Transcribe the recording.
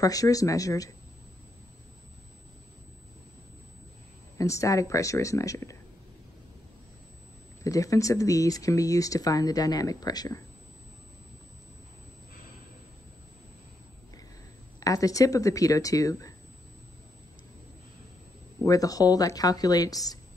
Pressure is measured and static pressure is measured. The difference of these can be used to find the dynamic pressure. At the tip of the pitot tube, where the hole that calculates